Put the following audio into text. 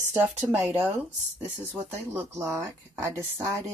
Stuffed tomatoes. This is what they look like. I decided